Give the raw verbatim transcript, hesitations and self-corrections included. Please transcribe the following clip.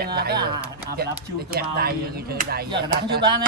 អាប្រដាប់ជូត ទៅដៃគេធ្វើដៃ យកកណ្ដាប់ជូតបាន។